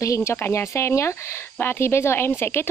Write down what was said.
Hình cho cả nhà xem nhé. Và thì bây giờ em sẽ kết thúc.